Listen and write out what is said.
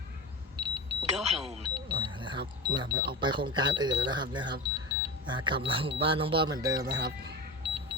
Go home. นะครับมาออกไปโครงการอื่นแล้วนะครับเนี่ยครับ กลับมาหมู่บ้านน้องบอลเหมือนเดิมนะครับ